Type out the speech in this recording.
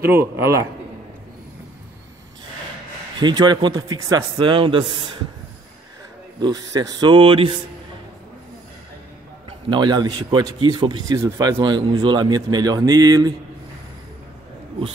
Olha lá. A gente olha quanto a fixação dos sensores. Dá uma olhada no chicote aqui, se for preciso faz um isolamento melhor nele. Os